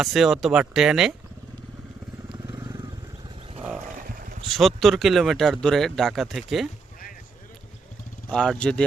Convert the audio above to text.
বাসে অথবা ট্রেনে 70 কিলোমিটার দূরে ঢাকা থেকে। আর যদি